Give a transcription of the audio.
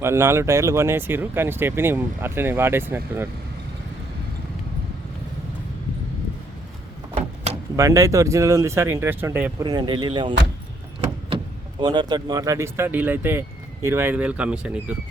వాళ్ళు 4 టైర్లు కొనేసిర్రు, కానీ స్టెప్ని అట్లనే వాడేసినట్టున్నారు. బండి అయితే ఒరిజినల్ ఉంది సార్. ఇంట్రెస్ట్ ఉంటే ఎప్పుడు నేను ఢిల్లీలో ఉన్నా, ఓనర్ తోటి మాట్లాడిస్తా. డీల్ అయితే 25,000 కమిషన్ ఇద్దరు.